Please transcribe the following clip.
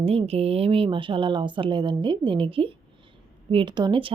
ఇంకేమీ మసాలాలు అవసరం లేదండి దీనికి. వీటితోనే.